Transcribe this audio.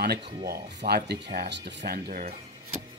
Wall, 5 to cast, Defender.